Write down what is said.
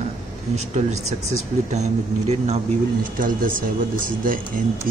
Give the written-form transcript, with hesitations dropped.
Install it successfully, time is needed. Now we will install the server. This is the